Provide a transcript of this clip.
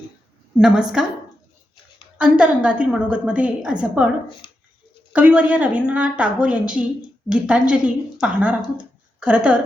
नमस्कार. अंतरंगातील मनोगतमध्ये आज आपण कविवर्य रवींद्रनाथ टागोर यांची गीतांजली पाहणार आहोत. खरं तर.